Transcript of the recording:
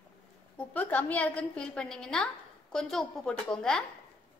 உப்பு கம்மியாக இருக்குன்னு ஃபீல் பண்ணிங்கன்னா கொஞ்சம் உப்பு போட்டுக்கோங்க.